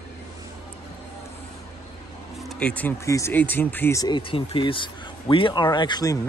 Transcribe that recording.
18 piece, 18 piece, 18 piece. We are actually